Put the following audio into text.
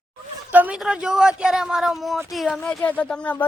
તો મિત્રો, જોવો, અત્યારે મારો મોતી રમે છે, તો તમને.